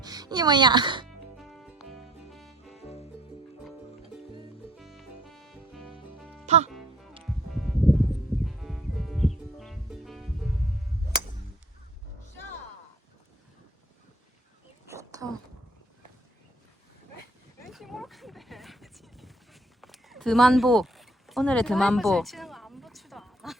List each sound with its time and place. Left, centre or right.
0.0 s speech: centre
1.0 s music: centre
2.7 s music: centre
4.8 s music: centre
6.4 s music: centre
7.6 s music: centre
14.8 s a sound: centre
17.7 s a sound: centre